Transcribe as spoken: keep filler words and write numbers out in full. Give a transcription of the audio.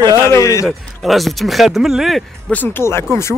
هذا وليدات راه جبت مخاد من ليه باش نطلعكم شوية.